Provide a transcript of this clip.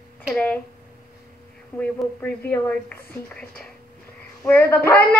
Today, we will reveal our secret. We're the Pun.